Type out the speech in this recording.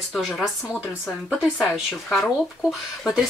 Тоже рассмотрим с вами потрясающую коробку, потрясающую.